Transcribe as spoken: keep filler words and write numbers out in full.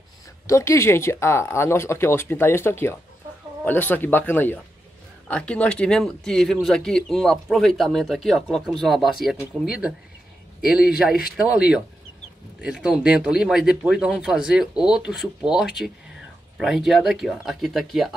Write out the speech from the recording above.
Então aqui, gente, a, a nossa, aqui, ó, os pintadinhos estão aqui, ó. Olha só que bacana aí, ó. Aqui nós tivemos, tivemos aqui um aproveitamento aqui, ó. Colocamos uma bacia com comida. Eles já estão ali, ó. Eles estão dentro ali, mas depois nós vamos fazer outro suporte para a gente tirar daqui, ó. Aqui tá aqui a